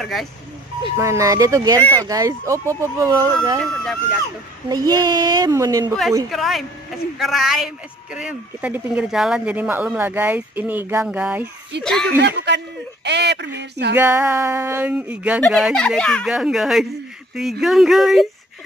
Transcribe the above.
Guys. Mana dia tuh gento guys. Op op op op guys. Sudah aku jatuh. Nah, ye, menin buku. Es krim, es krim, es krim. Kita di pinggir jalan jadi maklum lah guys. Ini igang guys. Itu juga bukan pemirsa. Igang, igang guys, lihat igang guys. Tuh igang guys.